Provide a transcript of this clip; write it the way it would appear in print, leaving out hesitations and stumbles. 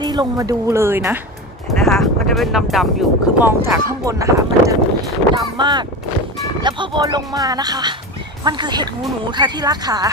ได้ลงมาดูเลยนะ นะคะ มันจะเป็นดำๆอยู่คือมองจากข้างบนนะคะ มันจะ ดำมาก แล้วพอโบลงมานะคะ มันคือเห็ดหูหนูค่ะที่รักขา